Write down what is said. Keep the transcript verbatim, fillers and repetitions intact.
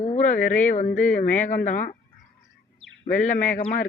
பூரா வெறே வந்து மேகம்தான், வெள்ளை மேகமாக.